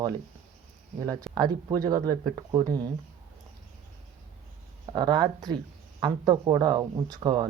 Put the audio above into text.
ఇలా అది పూజ గదిలో పెట్టుకొని రాత్రి అంతా కూడా ఉంచుకోవాలి.